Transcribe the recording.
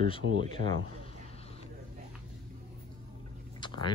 Holy cow. I